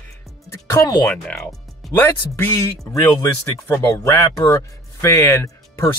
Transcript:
Come on now. Let's be realistic from a rapper fan perspective.